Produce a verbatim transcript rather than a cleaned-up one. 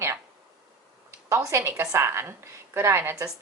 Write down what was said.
เนี่ย ต้องเซ็นเอกสารก็ได้นะ Justice.